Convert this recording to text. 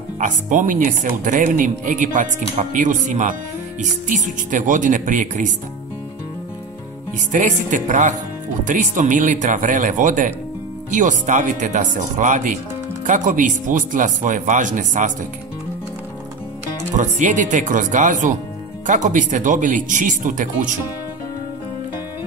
A spominje se u drevnim egipatskim papirusima iz 1000. godine prije Krista. Istresite prah u 300 ml vrele vode i ostavite da se ohladi kako bi ispustila svoje važne sastojke. Procijedite kroz gazu kako biste dobili čistu tekućinu.